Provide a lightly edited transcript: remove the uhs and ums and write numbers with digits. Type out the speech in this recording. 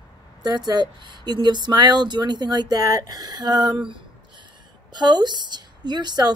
That's it. You can give smile, do anything like that. Post your cell